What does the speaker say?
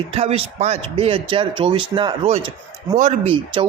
28/5/2024ના રોજ મોરબી.